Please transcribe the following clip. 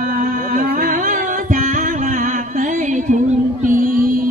Cha lạc tới chung pi.